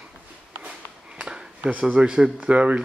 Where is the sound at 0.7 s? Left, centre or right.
Centre.